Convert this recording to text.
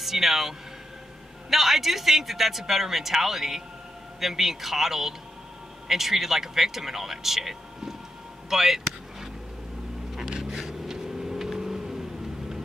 You know. Now, I do think that that's a better mentality than being coddled and treated like a victim and all that shit. But